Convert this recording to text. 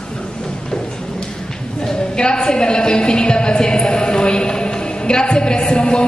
Grazie per la tua infinita pazienza con noi. Grazie per essere un buon